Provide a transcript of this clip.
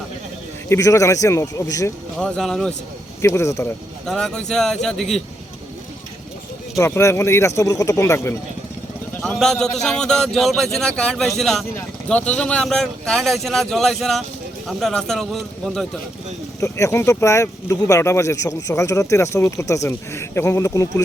এই বিষয়টা জানাইছেন অফিসে? হ্যাঁ, জানানো হয়েছে। কি করতেছে তারা? তারা কইছে আচ্ছা দেখি। তো আপনারা এখন এই রাস্তা অবরোধ কতক্ষণ রাখবেন? আমরা যত সময় তো জল পাইছি না, কারেন্ট পাইছি না, যত সময় আমরা কারেন্ট আইছে না, জল আইছে না, আমরা রাস্তার উপর বন্ধ হইতো না। তো এখন তো প্রায় দুপুর 12টা বাজে, সকাল 6টার থেকে রাস্তা অবরোধ করতেছেন, এখন পর্যন্ত কোনো পুলিশ।